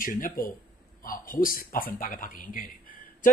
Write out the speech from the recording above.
全一部啊好100%嘅拍電影機嚟。即係。